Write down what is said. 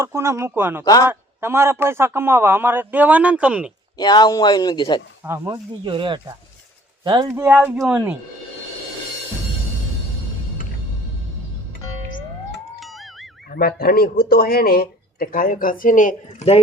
સરખું ન મૂકવાનો. તમારે પૈસા કમાવા, અમારે દેવાના ને તમને. એ હા, હું આવીને મૂકી સાહેબ. હા, મૂકી દીજો રેટા, જલ્દી આવજો નહીં. આમાં ધણી હું તો હે ને તે કાયો કાશે ને.